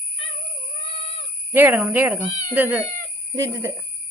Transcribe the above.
ഇതേ കിടക്കണം, ഇതേ കിടക്കണം. ഇത് ഇത് ഇത് ഇത് ഇത്.